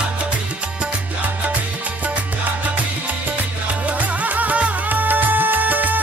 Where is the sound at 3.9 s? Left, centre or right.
Right.